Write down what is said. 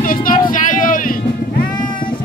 To stop shayoing.